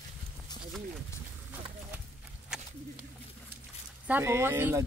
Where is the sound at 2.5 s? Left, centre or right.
Centre.